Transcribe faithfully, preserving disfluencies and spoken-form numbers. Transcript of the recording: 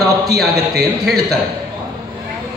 ಪ್ರಾಪ್ತಿಯಾಗತ್ತೆ ಅಂತ ಹೇಳ್ತಾರೆ.